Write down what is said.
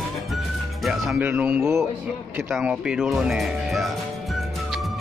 Ya, sambil nunggu kita ngopi dulu nih ya.